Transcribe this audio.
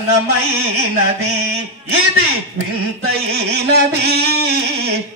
మైనది ఇది వింతైనది.